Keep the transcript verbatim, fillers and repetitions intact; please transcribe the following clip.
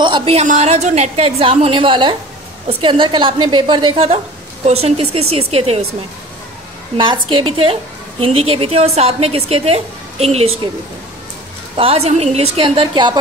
तो अभी हमारा जो नेट का एग्ज़ाम होने वाला है उसके अंदर कल आपने पेपर देखा था, क्वेश्चन किस किस चीज़ के थे उसमें? मैथ्स के भी थे, हिंदी के भी थे और साथ में किसके थे? इंग्लिश के भी थे। तो आज हम इंग्लिश के अंदर क्या